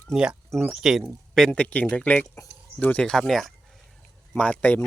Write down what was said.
เนี่ยมันกิ่งเป็นแต่กิ่งเล็กๆ ดูสิครับเนี่ย มาเต็ม